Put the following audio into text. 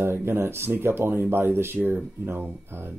Going to sneak up on anybody this year. You know,